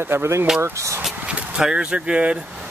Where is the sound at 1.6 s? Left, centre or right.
Centre.